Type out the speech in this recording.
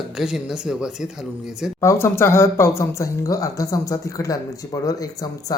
सगळे जिन्नस व्यवस्थित हलवून घ्यायचे. पाव चमचा हळद, पाव चमचा हिंग, अर्धा चमचा तिखट लाल मिरची पावडर, 1 चमचा.